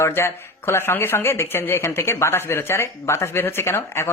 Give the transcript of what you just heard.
দরজা খোলার সঙ্গে সঙ্গে দেখছেন যে এখান থেকে বাতাস বের হচ্ছে। আরে বাতাস বের হচ্ছে কেন? এখন।